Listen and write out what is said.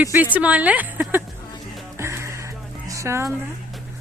Büyük bir ihtimalle. Şu anda.